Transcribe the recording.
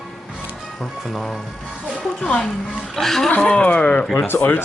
그렇구나. 호주 와인이네. 헐,